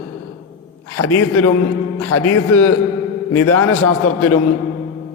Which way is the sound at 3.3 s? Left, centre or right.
Left.